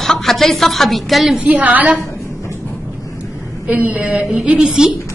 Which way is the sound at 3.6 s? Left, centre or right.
Right.